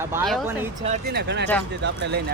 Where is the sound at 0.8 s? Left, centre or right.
Right.